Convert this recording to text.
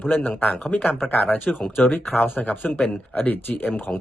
ผู้เล่นต่างๆ เขามีการประกาศรายชื่อของเจอร์รี่คราวส์นะครับซึ่งเป็นอดีต GM ของ